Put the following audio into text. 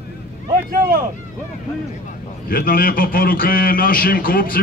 Jedna lijepa poruka je našim kupcima.